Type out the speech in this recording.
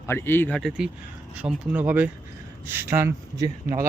আর এই ঘাটেটি সম্পূর্ণভাবে স্নান যে নাগা।